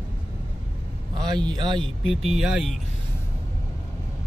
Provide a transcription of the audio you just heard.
I PTI.